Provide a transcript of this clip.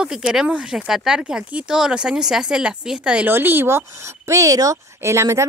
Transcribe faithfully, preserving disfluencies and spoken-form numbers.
Que queremos rescatar que aquí todos los años se hace la fiesta del olivo, pero eh, lamentablemente.